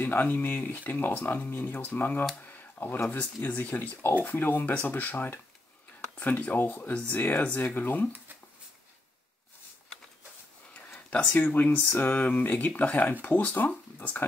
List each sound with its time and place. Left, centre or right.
0.0 s speech: left
2.4 s a sound: left
3.1 s speech: left
11.3 s speech: left